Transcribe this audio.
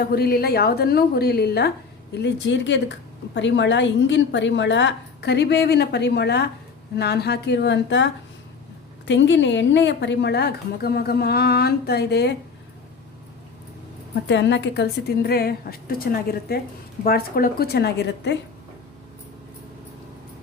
ಹುರಿಲಿಲ್ಲ, ಯಾವುದನ್ನೂ ಹುರಿಲಿಲ್ಲ. ಇಲ್ಲಿ ಜೀರಿಗೆದ ಪರಿಮಳ, ಇಂಗಿನ ಪರಿಮಳ, ಕರಿಬೇವಿನ ಪರಿಮಳ, ನಾನು ಹಾಕಿರುವಂಥ ತೆಂಗಿನ ಎಣ್ಣೆಯ ಪರಿಮಳ ಘಮ ಘಮ ಘಮ ಅಂತ ಇದೆ. ಮತ್ತು ಅನ್ನಕ್ಕೆ ಕಲಸಿ ತಿಂದರೆ ಅಷ್ಟು ಚೆನ್ನಾಗಿರುತ್ತೆ, ಬಾಡಿಸ್ಕೊಳ್ಳೋಕ್ಕೂ ಚೆನ್ನಾಗಿರುತ್ತೆ.